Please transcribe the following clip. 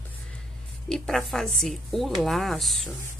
E pra fazer o laço,